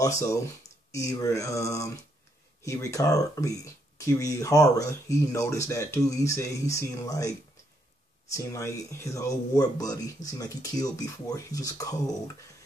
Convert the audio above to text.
Also, either Kirihara, he noticed that too. He said he seemed like his old war buddy. He seemed like he killed before. He's just cold.